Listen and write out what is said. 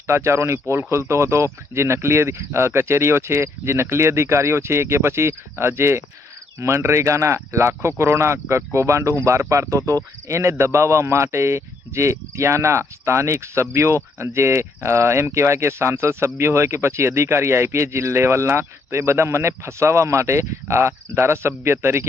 ભ્રષ્ટાચારોની pole ખોલતો હતો, જે નકલી કચેરીઓ છે, જે નકલી અધિકારીઓ છે કે પછી જે મનરેગાના લાખો કરોડના કૌભાંડો હું બહાર પાડતો હતો, એને દબાવવા માટે જે ત્યાંના સ્થાનિક સભ્યો, જે એમ કહેવાય કે સાંસદ સભ્યો હોય કે પછી અધિકારી આઈપીએસ લેવલના, તો એ બધા મને ફસાવવા માટે આ ધારાસભ્ય તરીકે.